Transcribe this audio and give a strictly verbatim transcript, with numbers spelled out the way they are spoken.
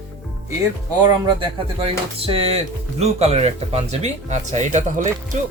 এরপর আমরা দেখাতে পারি হচ্ছে ব্লু কালারের একটা পাঞ্জাবি। আচ্ছা, এটা তাহলে একটু।